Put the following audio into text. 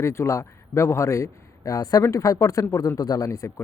চুলা ব্যবহারে 75% পর্যন্ত জ্বালানি সেভ।